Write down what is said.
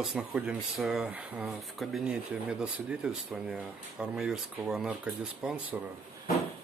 Находимся в кабинете медосвидетельствования Армавирского наркодиспансера.